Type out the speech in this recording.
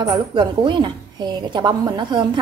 Vào lúc gần cuối nè thì cái chà bông mình nó thơm.